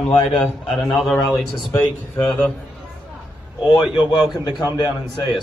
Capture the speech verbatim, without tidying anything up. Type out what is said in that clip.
Later at another rally to speak further, or you're welcome to come down and see us.